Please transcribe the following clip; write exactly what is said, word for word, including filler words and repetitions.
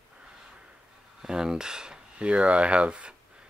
And here I have